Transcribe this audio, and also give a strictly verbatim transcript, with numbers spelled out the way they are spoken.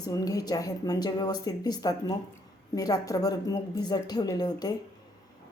भिजवून घ्यायचे आहेत, म्हणजे व्यवस्थित भिजतात मूग. मी रात्रभर मूग भिजत ठेवलेले होते.